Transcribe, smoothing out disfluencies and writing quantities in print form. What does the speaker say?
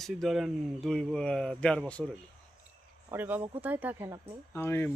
ধরেন 1.5 বছর হইল। ওরে বাবা, কোথায় থাকেন আপনি? আমি।